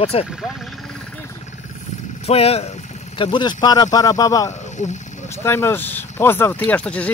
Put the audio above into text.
Goce, tvoje, kad budeš para, para baba, šta imaš pozdrav tija što će.